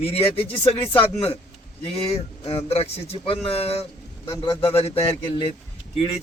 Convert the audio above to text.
निर्यातीची सगळी साधनं जे द्राक्षाची पण धनराज दादानी तयार केलेली आहेत, केळी.